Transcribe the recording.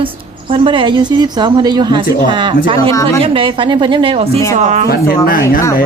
เพิ่นบ่ได้อายุ 42 เพิ่นอายุ 55 ฝันเห็นเพิ่นยามใด ฝันเห็นเพิ่นยามใดออก 42 ฝันเห็นนางยามใด